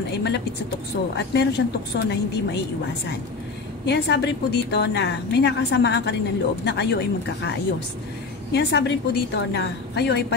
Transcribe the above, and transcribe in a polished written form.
Ay malapit sa tukso at meron siyang tukso na hindi maiiwasan. Yan, sabi rin po dito na may nakasamaan ka rin ng loob na kayo ay magkakaayos. Yan, sabi rin po dito na kayo ay